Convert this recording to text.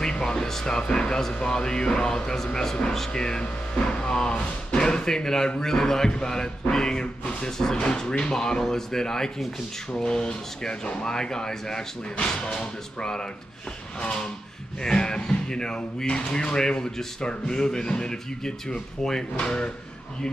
Sleep on this stuff and it doesn't bother you at all. It doesn't mess with your skin. The other thing that I really like about it being that this is a huge remodel is that I can control the schedule. My guys actually installed this product. And you know, we were able to just start moving. And then if you get to a point where you